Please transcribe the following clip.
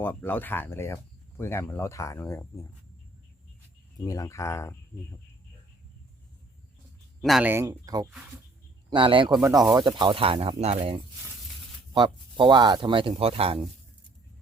แบบเล้าถ่านไปเลยครับพูดง่ายๆเหมือนเล้าถ่านเลยครับเนี่ย จะมีหลังคานี่ครับ หน้าแล้งเขา หน้าแล้งคนบ้านนอกเขาก็จะเผาถ่านนะครับ หน้าแล้ง เพราะว่าทำไมถึงเผาถ่าน